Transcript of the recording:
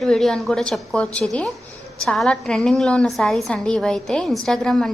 Video అని కూడా చెప్పుకోవచ్చు. ఇది చాలా ట్రెండింగ్లో ఉన్న శారీస్ అండి ఇవైతే. Instagram and